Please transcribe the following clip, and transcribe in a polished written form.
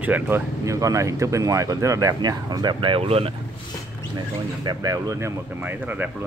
Chuyển thôi, nhưng con này hình thức bên ngoài còn rất là đẹp nhá, nó đẹp đều luôn ạ. Này các bạn nhìn đẹp đều luôn nha, một cái máy rất là đẹp luôn.